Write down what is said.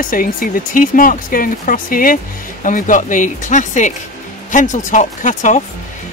So you can see the teeth marks going across here, and we've got the classic pencil top cut off.